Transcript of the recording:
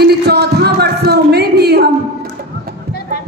इन 14 वर्षों में भी हम।